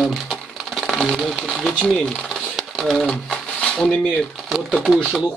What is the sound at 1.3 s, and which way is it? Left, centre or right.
Speech, centre.